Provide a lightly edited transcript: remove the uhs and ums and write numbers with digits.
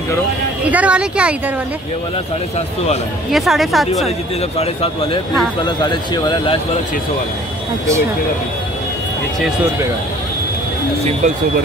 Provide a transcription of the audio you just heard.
करो। इधर वाले क्या है? इधर वाले? ये वाला 750 वाला है। ये 750। वाले जितने सब 750 वाले, प्लीज वाला 650 वाला, लास्ट वाला 600 वाला है। अच्छा। ये 600 रुपये का है, सिंपल सोबर।